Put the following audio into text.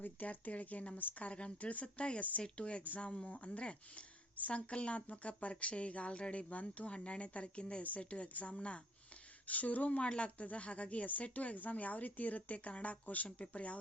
ವಿದ್ಯಾರ್ಥಿಗಳಿಗೆ ನಮಸ್ಕಾರಗಳನ್ನು ತಿಳಿಸುತ್ತಾ, SA 2 exam ಅಂದರೆ ಸಂಕಲನಾತ್ಮಕ ಪರೀಕ್ಷೆ ಈಗ ಆಲ್ರೆಡಿ ಬಂತು. 12ನೇ ತಾರೀಕಿಂದ SA 2 ಎಕ್ಸಾಮ್ನ ಶುರು ಮಾಡಲಾಗ್ತದೆ. ಹಾಗಾಗಿ SA 2 exam ಯಾವ ರೀತಿ ಇರುತ್ತೆ, ಕನ್ನಡ ಕ್ವಶನ್ ಪೇಪರ್ ಯಾವ